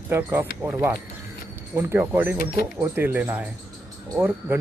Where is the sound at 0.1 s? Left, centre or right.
Right.